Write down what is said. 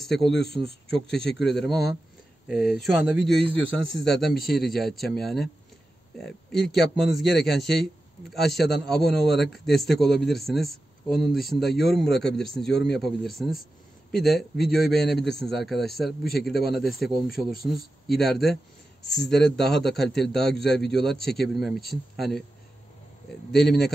Destek oluyorsunuz. Çok teşekkür ederim ama şu anda videoyu izliyorsanız sizlerden bir şey rica edeceğim yani. İlk yapmanız gereken şey aşağıdan abone olarak destek olabilirsiniz. Onun dışında yorum bırakabilirsiniz, yorum yapabilirsiniz. Bir de videoyu beğenebilirsiniz arkadaşlar. Bu şekilde bana destek olmuş olursunuz. İleride sizlere daha da kaliteli, daha güzel videolar çekebilmem için. Hani delimine